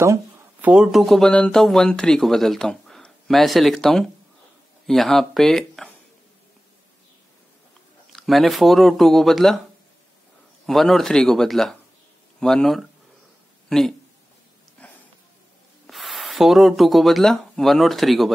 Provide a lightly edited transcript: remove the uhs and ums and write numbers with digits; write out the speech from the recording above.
हूँ, 4 2 को बदलता हूँ, 1 3 को बदलता हूँ। मैं ऐसे लिखता हूँ, यहाँ पे मैंने 4 और 2 को बदला, 1 और 3 को बदला, 1 और नहीं, 4 और 2 को बदला, 1 और 3 को बदला।